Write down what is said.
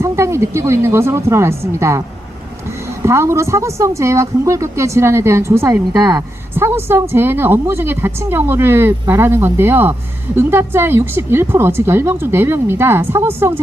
상당히 느끼고 있는 것으로 드러났습니다. 다음으로 사고성 재해와 근골격계 질환에 대한 조사입니다. 사고성 재해는 업무 중에 다친 경우를 말하는 건데요. 응답자의 61%, 즉 10명 중 4명입니다. 사고성